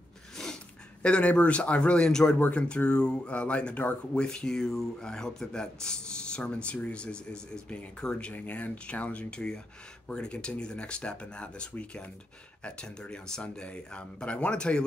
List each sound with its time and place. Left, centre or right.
1.0 s speech: centre
2.3 s speech: left